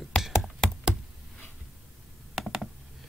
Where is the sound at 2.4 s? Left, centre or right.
Centre.